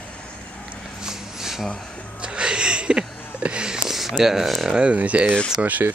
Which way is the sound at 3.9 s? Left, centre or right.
Centre.